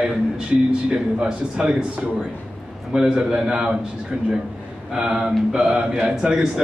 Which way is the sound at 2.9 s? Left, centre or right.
Centre.